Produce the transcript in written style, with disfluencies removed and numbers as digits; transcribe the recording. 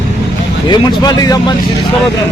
ఏ మున్సిపాలిటీకి సంబంధించి తీసుకోబోతున్నాను?